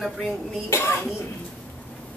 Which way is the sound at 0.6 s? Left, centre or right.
Left.